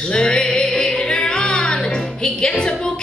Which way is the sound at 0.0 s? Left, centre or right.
Left.